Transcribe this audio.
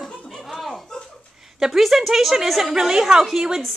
The presentation isn't really how he would